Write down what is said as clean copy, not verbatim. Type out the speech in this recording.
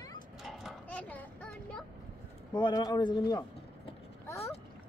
بابا، الان اون زنه میام.